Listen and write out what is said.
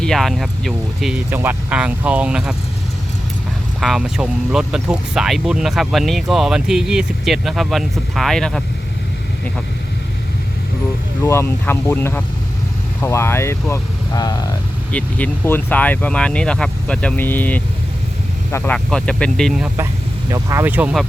ยานครับอยู่ที่จังหวัดอ่างทองนะครับ พามาชมรถบรรทุกสายบุญนะครับ วันนี้ก็วันที่ 27 นะครับ วันสุดท้ายนะครับ นี่ครับ รวมทำบุญนะครับ ถวายพวก อิฐหินปูนทรายประมาณนี้แหละครับ ก็จะมี หลักๆก็จะเป็นดินครับไปเดี๋ยวพาไปชมครับ